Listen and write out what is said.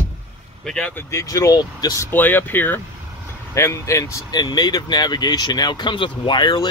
They got the digital display up here and native navigation. Now it comes with wireless.